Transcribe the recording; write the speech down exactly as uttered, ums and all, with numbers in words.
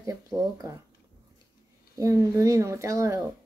부어가. 얘는 눈이 너무 작아요.